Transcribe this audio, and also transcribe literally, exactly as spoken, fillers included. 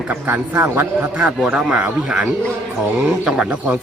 กับการสร้างวัดพระธาตุวรมหาวิหารของจังหวัดนคร